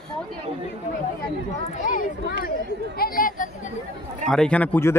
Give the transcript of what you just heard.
আর এইখানে পুজো।